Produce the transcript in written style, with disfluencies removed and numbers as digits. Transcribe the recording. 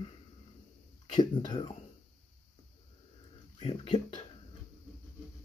Kit and Toe. We have Kit.